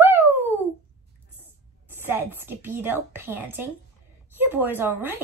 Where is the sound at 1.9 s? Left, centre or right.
Centre.